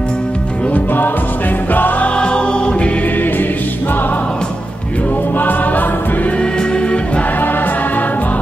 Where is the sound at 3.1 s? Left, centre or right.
Left.